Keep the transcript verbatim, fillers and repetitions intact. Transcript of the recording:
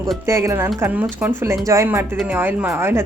ಗೊತ್ತೇ ಆಗಿಲ್ಲ. ನಾನು ಕಣ್ಣು ಮುಚ್ಕೊಂಡು ಫುಲ್ ಎಂಜಾಯ್ ಮಾಡ್ತಿದ್ದೀನಿ ಆಯಿಲ್ ಆಯಿಲ್.